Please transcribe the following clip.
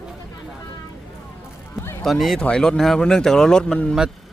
ตอนนี้ถอยรถนะครับเพราะเนื่องจากรถมันมา